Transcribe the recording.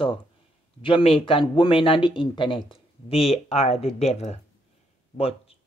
So, Jamaican women on the internet, they are the devil. But